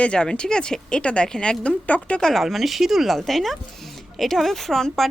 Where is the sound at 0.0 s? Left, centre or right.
Centre.